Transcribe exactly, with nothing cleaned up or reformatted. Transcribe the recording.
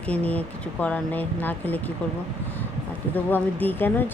নিয়ে কিছু করার নেই, না খেলে কী করবো। আর তো তবুও আমি দিই কেন?